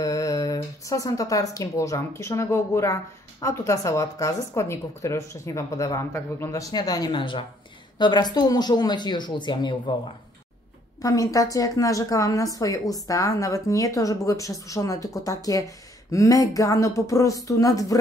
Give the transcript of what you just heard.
sosem tatarskim, położyłam kiszonego ogóra, a tu ta sałatka ze składników, które już wcześniej Wam podawałam. Tak wygląda śniadanie męża. Dobra, stół muszę umyć i już Łucja mnie woła. Pamiętacie, jak narzekałam na swoje usta? Nawet nie to, że były przesuszone, tylko takie mega, no po prostu.